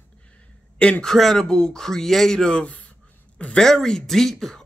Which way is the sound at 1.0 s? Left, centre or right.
Centre.